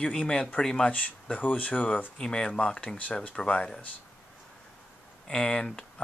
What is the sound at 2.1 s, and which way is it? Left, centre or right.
Speech, centre.